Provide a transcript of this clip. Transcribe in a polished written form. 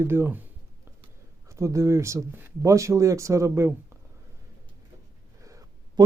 Відео. Хто дивився, бачили, як це робив.